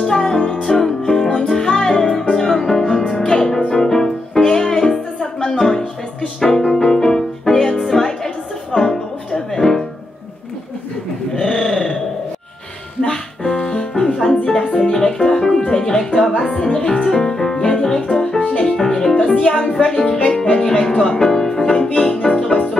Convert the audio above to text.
Gestaltung und Haltung und Geld. Er ist, das hat man neulich festgestellt, der zweitälteste Frauenberuf der Welt. Na, wie fanden Sie das, Herr Direktor? Gut, Herr Direktor. Was, Herr Direktor? Herr Direktor? Schlecht, Herr Direktor. Sie haben völlig recht, Herr Direktor. In Wien ist sowas zu